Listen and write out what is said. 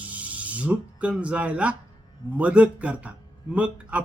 झुपकन जायला मदत करतात. मग.